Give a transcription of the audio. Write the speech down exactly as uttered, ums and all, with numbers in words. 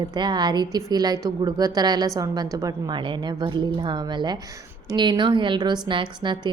ಆ ರೀತಿ ಫೀಲ್ ಆಯಿತು. ಗುಡುಗೋ ಥರ ಎಲ್ಲ ಸೌಂಡ್ ಬಂತು, ಬಟ್ ಮಳೆನೇ ಬರಲಿಲ್ಲ. ಆಮೇಲೆ ಏನು ಎಲ್ಲರೂ ಸ್ನ್ಯಾಕ್ಸ್ನ.